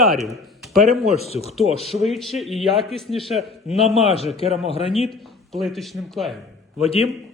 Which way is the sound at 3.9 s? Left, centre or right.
Left.